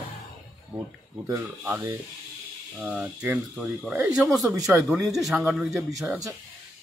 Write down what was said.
বুথের আগে টেন্ট তৈরি করা, এই সমস্ত বিষয়, দলীয় যে সাংগঠনিক যে বিষয় আছে।